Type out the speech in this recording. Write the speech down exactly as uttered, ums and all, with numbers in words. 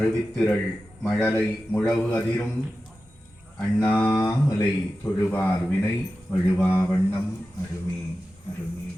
அருவித்திரள் மழலை முழவு அதிரும் அண்ணாமலை தொழுவார் வினை வழுவா வண்ணம் அருமே அருமே.